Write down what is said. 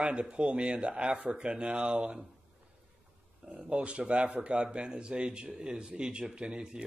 Trying to pull me into Africa now, and most of Africa I've been is Egypt and Ethiopia.